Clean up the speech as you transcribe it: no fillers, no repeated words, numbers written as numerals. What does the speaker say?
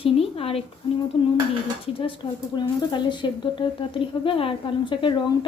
চিনি আর একটুখানি মতো নুন দিয়ে দিচ্ছি, জাস্ট অল্প পরিমাণ মতো, তাহলে সেদ্ধটা তাড়াতাড়ি হবে আর পালং শাকের রঙটা।